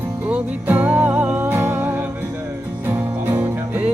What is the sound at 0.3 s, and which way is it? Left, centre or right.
Music, right.